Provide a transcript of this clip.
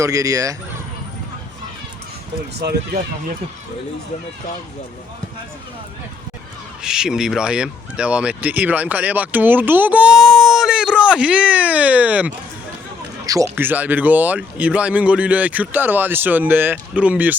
Geriye. Oğlum isabeti gel tam yakın. Böyle izlemek daha güzel lan. Şimdi İbrahim devam etti. İbrahim kaleye baktı, vurdu. Gol İbrahim! Çok güzel bir gol. İbrahim'in golüyle Kürtler Vadisi önde. Durum 1.